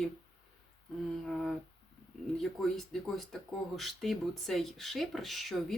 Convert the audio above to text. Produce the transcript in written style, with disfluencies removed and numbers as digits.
якогось такого штибу цей шипр, що він.